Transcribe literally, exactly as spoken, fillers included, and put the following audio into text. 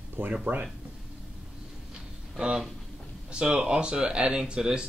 Point of pride. Um, so also adding to this.